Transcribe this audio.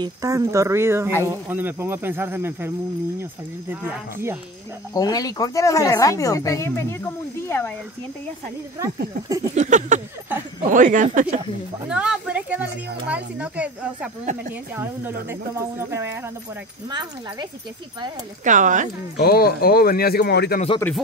Tanto ruido. Ay, donde me pongo a pensar, se me enfermó un niño salir desde aquí. Con un helicóptero sale rápido. Está bien venir como un día, vaya, el siguiente día salir rápido. Oigan. No, pero es que no le digo mal, sino que, o sea, por una emergencia o algún dolor de estómago uno que le vaya agarrando por aquí. Más a la vez y que sí, parece el estómago. Cabal. Oh, venía así como ahorita nosotros y ¡fu!